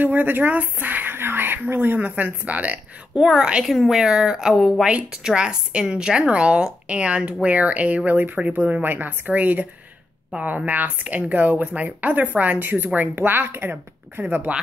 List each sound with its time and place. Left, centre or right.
0.0 s speech: right
2.0 s a woman's voice: right
3.2 s speech: centre
3.6 s speech: centre
4.8 s a woman's voice: centre; by 14.5 s right